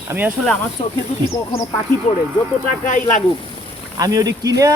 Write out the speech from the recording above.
আমি আসলে আমার চোখে যদি কখনো পাখি পড়ে, যত টাকাই লাগুক আমি ওটি কিনে।